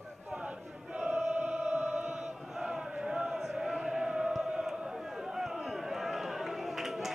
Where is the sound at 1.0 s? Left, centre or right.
Right.